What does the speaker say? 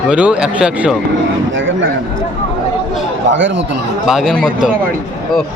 গরু 100 100। দেখেন না কেন, বাঘের মতন। বাঘের মতো। ও।